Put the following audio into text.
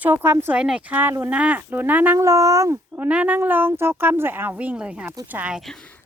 โชว์ความสวยหน่อยค่ะลูน่าลูน่านั่งลงลูน่านั่งลงโชว์ความสวยอ้าววิ่งเลยหาผู้ชาย